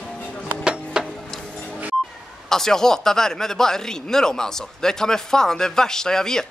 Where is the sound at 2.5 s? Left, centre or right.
Centre.